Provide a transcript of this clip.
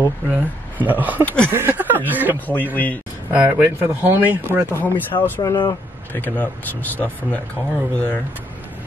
Really? No. You're just completely. Alright, waiting for the homie. We're at the homie's house right now. Picking up some stuff from that car over there.